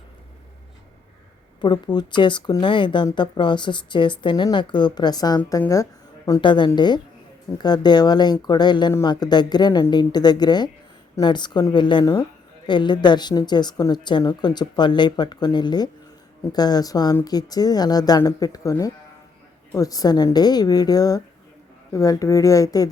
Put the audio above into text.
ఇప్పుడు పూజ చేసుకున్న ఇదంతా ప్రాసెస్ చేస్తేనే నాకు ప్రశాంతంగా ఉంటుందండి. ఇంకా దేవాలయం కూడా వెళ్ళాను, మాకు దగ్గరేనండి, ఇంటి దగ్గరే నడుచుకొని వెళ్ళాను. వెళ్ళి దర్శనం చేసుకొని వచ్చాను. కొంచెం పళ్ళు అవి పట్టుకొని వెళ్ళి ఇంకా స్వామికి ఇచ్చి అలా దండం పెట్టుకొని వచ్చానండి. ఈ వీడియో ఇవాళ వీడియో అయితే.